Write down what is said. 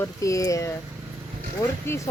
ஒருத்தி.